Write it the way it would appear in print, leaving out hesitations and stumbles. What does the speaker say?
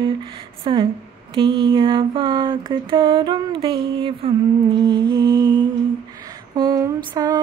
சத்திய வாக்கு தரும் தெய்வம் நீயே. ஓம்.